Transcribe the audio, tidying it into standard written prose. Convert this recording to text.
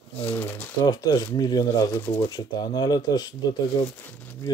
To też milion razy było czytane, ale też do tego.